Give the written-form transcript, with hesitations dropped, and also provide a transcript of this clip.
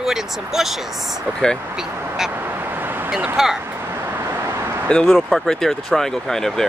It in some bushes. Okay. Up in the park. In the little park right there at the triangle kind of there.